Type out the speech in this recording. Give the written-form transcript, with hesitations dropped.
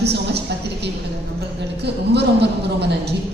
So much. பத்திரிகை ஊடக நண்பர்களுக்கு ரொம்ப ரொம்ப ரொம்ப ரொம்ப நன்றி.